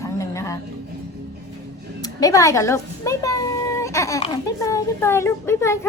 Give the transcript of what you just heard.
ครั้งหนึ่งนะคะ บ๊ายบายก่อนลูก บ๊ายบายอ่ะอ่ะอ่ะบ๊ายบายบ๊ายบายลูก บ๊ายบายค่ะ。